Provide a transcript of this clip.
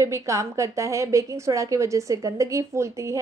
भी काम करता है। बेकिंग सोडा की वजह से गंदगी फूलती है।